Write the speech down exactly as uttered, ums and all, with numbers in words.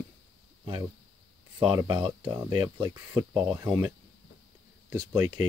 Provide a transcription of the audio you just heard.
I thought about, uh, they have like football helmet display cases.